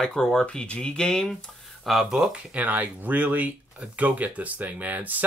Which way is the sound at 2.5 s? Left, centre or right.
Right.